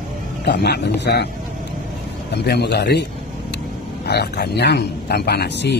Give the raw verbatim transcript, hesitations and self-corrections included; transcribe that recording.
Tamak pemirsa, tempe megari ala kanyang tanpa nasi.